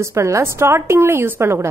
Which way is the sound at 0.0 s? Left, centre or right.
Right.